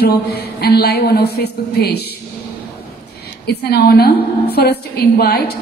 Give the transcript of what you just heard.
And live on our Facebook page. It's an honor for us to invite